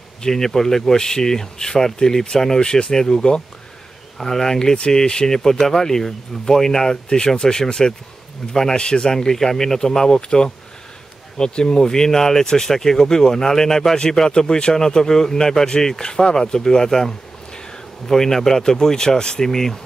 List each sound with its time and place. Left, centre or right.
0.2 s speech: centre
4.2 s speech: centre; by 9.1 s left
9.1 s speech: centre
14.3 s speech: left
17.6 s insect: centre
18.7 s speech: centre